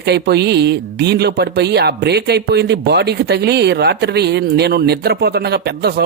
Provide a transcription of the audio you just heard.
అయిపోయి దీనిలో పడిపోయి ఆ బ్రేక్ అయిపోయింది, బాడీకి తగిలి రాత్రి నేను నిద్రపోతుండగా పెద్ద.